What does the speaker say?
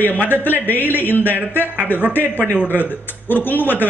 மதத்துல டெய்லி இந்த இடத்தை அப்படி ரொட்டேட் பண்ணி விடுறது, ஒரு குங்குமத்தை.